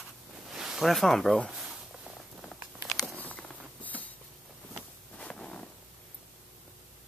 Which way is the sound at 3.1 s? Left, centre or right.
Left.